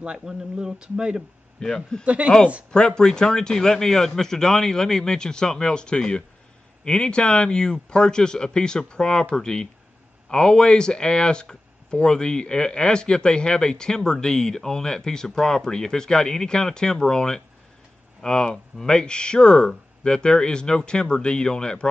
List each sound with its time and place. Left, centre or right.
0.0 s speech: centre
1.6 s speech: centre
2.0 s speech: right
3.0 s speech: centre